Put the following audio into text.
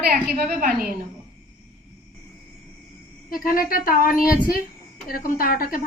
একইভাবে বানিয়ে নেব। এখানে একটা তাওয়া নিয়েছি, এরকম তাওয়াটাকে।